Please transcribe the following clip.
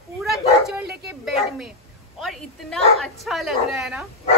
पूरा कीचड़ लेके बेड में, और इतना अच्छा लग रहा है ना।